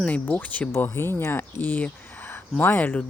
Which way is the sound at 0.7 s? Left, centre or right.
Left.